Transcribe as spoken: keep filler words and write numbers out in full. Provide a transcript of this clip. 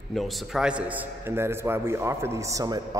No surprises. And that is why we offer these Summit